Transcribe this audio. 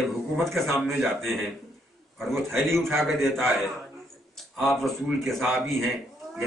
हुकूमत के सामने जाते हैं और वो थैली उठा के देता है, आप रसूल के सहाबी हैं।